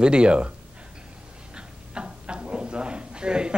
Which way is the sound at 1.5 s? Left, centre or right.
Right.